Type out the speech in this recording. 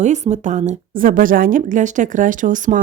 Сметани. За бажанням для ще кращого смаку.